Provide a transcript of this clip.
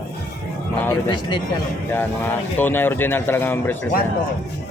Mga original. Bracelet yan. Yan, mga tunay original talaga ang bracelet yan. 1 to.